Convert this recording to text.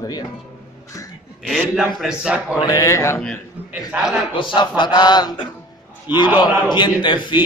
En la empresa colega está la cosa fatal y los dientes.